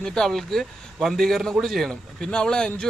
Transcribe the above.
കഴിഞ്ഞിട്ട് അവൾക്ക് വന്ധീകരണം കൂടി ചെയ്യണം. പിന്നെ അവളെ 5